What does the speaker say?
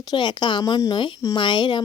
একা আমার নয়, মায়ের।